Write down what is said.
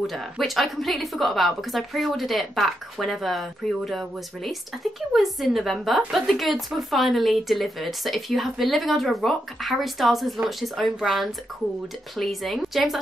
Which I completely forgot about because I pre-ordered it back whenever pre-order was released. I think it was in November, but the goods were finally delivered. So if you have been living under a rock, Harry Styles has launched his own brand called Pleasing. James